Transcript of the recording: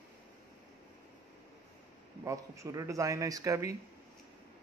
बहुत खूबसूरत डिज़ाइन है इसका भी।